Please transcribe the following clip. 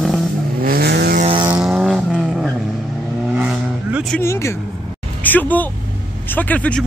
Le tuning, turbo, je crois qu'elle fait du bruit.